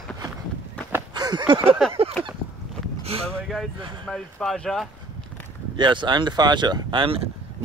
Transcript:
By the way, guys, this is my Faja. Yes, I'm the Faja. I'm